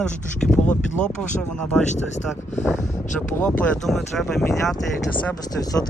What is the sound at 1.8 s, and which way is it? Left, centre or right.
Speech, left.